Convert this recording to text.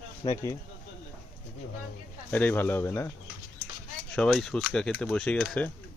নাকি? এটাই ভালো হবে না? সবাই ফুচকা খেতে বসে গেছে।